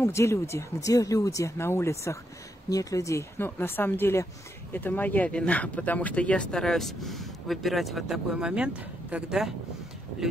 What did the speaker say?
Где люди? Где люди на улицах? Нет людей. Ну, на самом деле, это моя вина, потому что я стараюсь выбирать вот такой момент, когда